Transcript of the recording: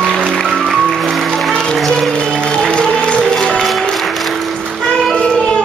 欢迎 Jenny，欢迎 Jenny。